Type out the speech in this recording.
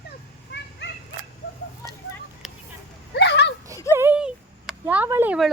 ಯಾವಳೆ ಇವಳು?